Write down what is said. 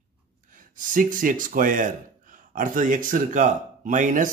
6x square. அடுத்தது X இருக்கா? Minus.